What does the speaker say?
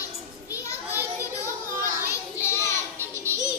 We are going to do morning play activity.